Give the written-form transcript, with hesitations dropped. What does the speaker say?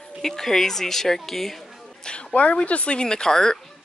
You crazy, Sharky. Why are we just leaving the cart?